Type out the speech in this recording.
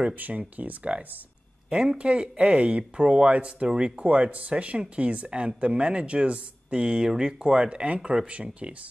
Encryption keys, guys. MKA provides the required session keys and manages the required encryption keys.